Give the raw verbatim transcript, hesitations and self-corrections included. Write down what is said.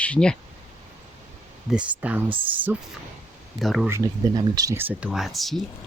Dystansów do różnych dynamicznych sytuacji.